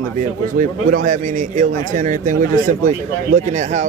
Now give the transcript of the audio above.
The vehicles. We don't have any ill intent or anything. We're just simply looking at how